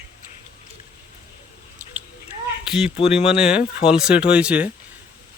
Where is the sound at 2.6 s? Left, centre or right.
Centre.